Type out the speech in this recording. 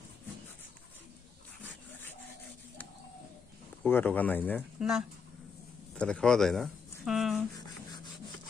পোকা টোকা নাই না? না। তাহলে খাওয়া যায় না? হুম।